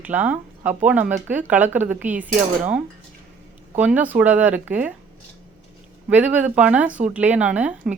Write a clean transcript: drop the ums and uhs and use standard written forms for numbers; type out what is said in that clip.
அப்போது நமக்கு கலக்கிறதுக்கு ஈஸியாக வரும். கொஞ்சம் சூடாக தான் இருக்குது. வெது வெதுப்பான சூட்லேயே நான்.